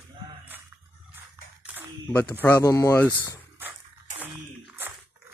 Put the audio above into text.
But the problem was